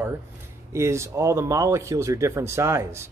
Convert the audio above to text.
Is all the molecules are different size.